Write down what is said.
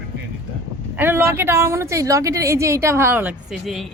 একটা লকেট আমার মনে হচ্ছে এই লকেটের এই যে এইটা ভালো লাগছে, যে।